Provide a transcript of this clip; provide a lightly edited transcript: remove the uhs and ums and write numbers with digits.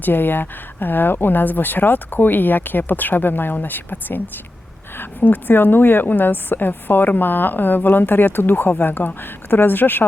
Dzieje u nas w ośrodku i jakie potrzeby mają nasi pacjenci. Funkcjonuje u nas forma wolontariatu duchowego, która zrzesza